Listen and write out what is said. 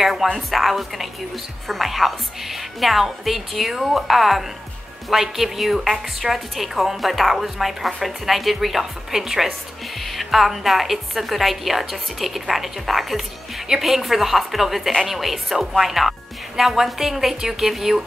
Ones that I was gonna use for my house. Now they do like give you extra to take home, but that was my preference, and I did read off of Pinterest that it's a good idea just to take advantage of that because you're paying for the hospital visit anyway, so why not? Now one thing they do give you